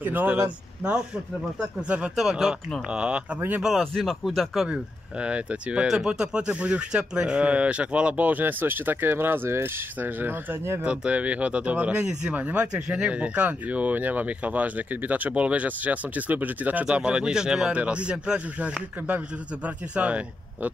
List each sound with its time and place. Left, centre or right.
0.0 s speech: right
2.1 s speech: centre
2.9 s speech: centre
3.3 s speech: right
3.8 s speech: centre
5.2 s speech: right
5.9 s speech: centre; by 10.6 s right
10.8 s speech: right
12.0 s speech: centre
12.3 s speech: right
16.8 s speech: centre